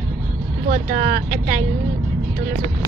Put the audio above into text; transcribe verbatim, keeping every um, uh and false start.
Вот, а, это, это у нас вот.